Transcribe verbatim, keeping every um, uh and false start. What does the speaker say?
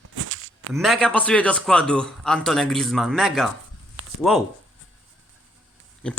Mega pasuje do składu Antoine Griezmann, mega. Wow. Nie.